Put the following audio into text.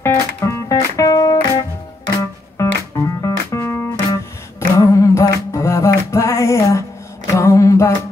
Bum ba ba ba ba ya, bum ba.